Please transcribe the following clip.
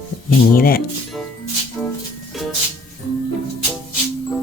อย่างนี้แหละ